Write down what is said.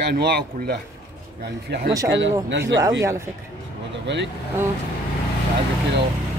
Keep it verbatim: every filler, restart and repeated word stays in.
أنواعه كلها يعني في حاجة ما شاء الله، كده نازلة جديدة. حلو قوي على فكرة. واخده بالك؟ آه. في حاجة كده اهو.